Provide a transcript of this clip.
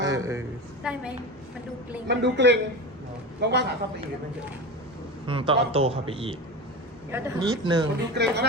เออเออ ได้ไหม มันดูเกร็ง มันดูเกร็งลองว่า ขาเข้าไปอีกมันจะ ต้องเอาโตเข้าไปอีก เดี๋ยว นิดนึง มันดูเกร็งเอา